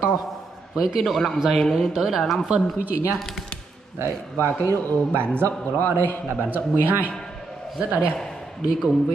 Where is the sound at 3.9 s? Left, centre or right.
Right.